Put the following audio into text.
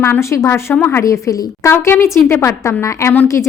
মানসিক ভারসাম্য হারিয়ে ফেলি। কাউকে আমি চিনতে পারতাম না, এমনকি।